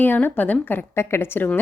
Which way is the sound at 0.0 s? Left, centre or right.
Left.